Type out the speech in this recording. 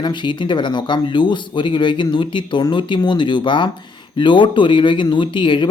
ഷീറ്റിന്റെ വില നോക്കാം. ലൂസ് ഒരു കിലോയ്ക്ക് 193 രൂപ, ലോട്ട് ഒരു കിലോയ്ക്ക് 170.